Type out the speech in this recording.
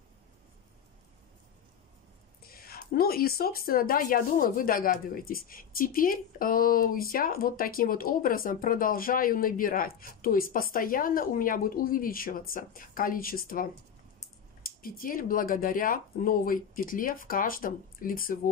Ну и, собственно, да, я думаю, вы догадываетесь. Теперь я вот таким вот образом продолжаю набирать. То есть постоянно у меня будет увеличиваться количество петель благодаря новой петле в каждом лицевом.